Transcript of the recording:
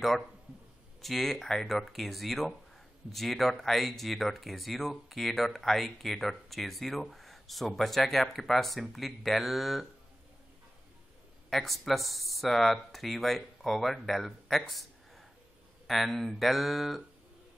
Dot j I dot k 0, j dot I j dot k 0, k dot I k dot j 0. So बचा क्या आपके पास? Simply del x plus 3y over del x and del.